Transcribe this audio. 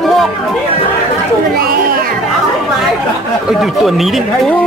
เอ้ยดูตัวนี้ดิโอ้